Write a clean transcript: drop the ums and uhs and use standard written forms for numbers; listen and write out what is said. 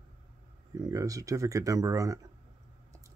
Even got a certificate number on it.